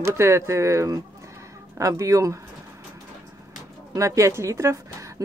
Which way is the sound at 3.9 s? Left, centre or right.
Right.